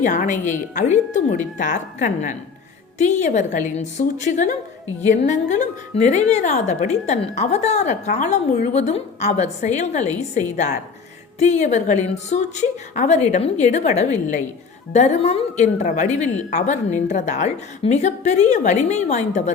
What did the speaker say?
யானையை அழித்து முடித்தார் கண்ணன். தீயவர்களின் சூழ்ச்சிகளும் எண்ணங்களும் நிறைவேறாதபடி தன் அவதார காலம் முழுவதும் அவர் செயல்களை செய்தார். தீயவர்களின் சூழ்ச்சி அவரிடம் எடுபடவில்லை. தருமம் என்ற வடிவில் அவர் நின்றதால் மிகப்பெரிய வலிமை வாய்ந்தவர்.